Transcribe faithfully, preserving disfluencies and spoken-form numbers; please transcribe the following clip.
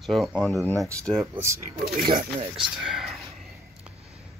So on to the next step. Let's see what we got next.